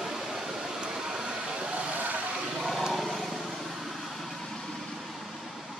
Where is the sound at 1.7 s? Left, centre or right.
Right.